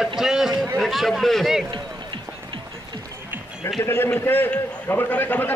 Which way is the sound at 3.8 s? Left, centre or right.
Left.